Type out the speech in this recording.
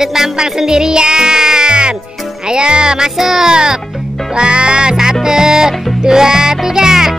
Mampang sendirian. Ayo masuk. Wah, 1, 2, 3.